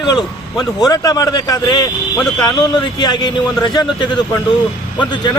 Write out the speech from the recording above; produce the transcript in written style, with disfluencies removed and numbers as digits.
ಒಂದು ಹೋರಾಟ ಮಾಡಬೇಕಾದ್ರೆ ಒಂದು ಕಾನೂನು ರೀತಿಯಾಗಿ ನೀವು ಒಂದು ರಜೆಯನ್ನು ತೆಗೆದುಕೊಂಡು ಒಂದು ಜನ.